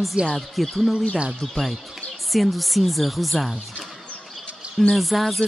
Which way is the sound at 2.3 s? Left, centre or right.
Centre.